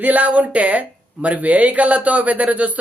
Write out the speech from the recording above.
ఇదిలా ఉంటే మరి వేయి కళ్ళతో ఎదురు చూస్తున్న.